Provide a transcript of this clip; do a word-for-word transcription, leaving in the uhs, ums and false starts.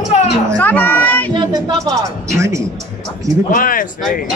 Bye-bye! twenty. Keep it going. Five.